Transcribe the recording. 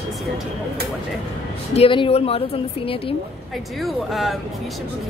The senior team hopefully one day. Do you have any role models on the senior team? I do. Keisha Bouquet.